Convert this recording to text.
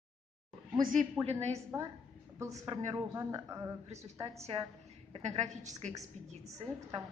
Музей Полина изба был сформирован в результате этнографической экспедиции в